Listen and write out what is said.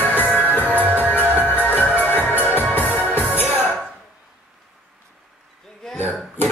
Yeah.